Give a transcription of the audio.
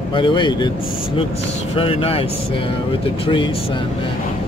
By the way, it looks very nice with the trees and.